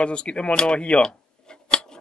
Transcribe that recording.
Also es geht immer nur hier.